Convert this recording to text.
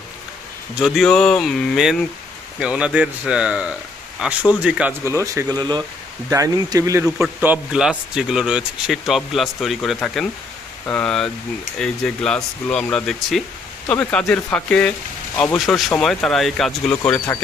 যদিও মেন ওনাদের আসল যে কাজগুলো সেগুলো হলো ডাইনিং টেবিলের উপর টপ গ্লাস যেগুলো রয়েছে সেই টপ গ্লাস তৈরি করে থাকেন। এই যে গ্লাসগুলো আমরা দেখছি, তবে কাজের ফাঁকে অবসর সময় তারা এই কাজগুলো করে থাকে।